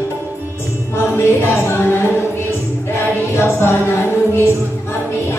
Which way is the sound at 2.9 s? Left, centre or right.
Left.